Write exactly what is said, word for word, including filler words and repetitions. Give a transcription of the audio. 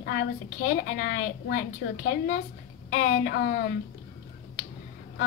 I was a kid and I went into a kid in this, and um.